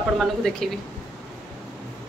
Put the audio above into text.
ଆପଣମାନଙ୍କୁ ଦେଖେଇବି।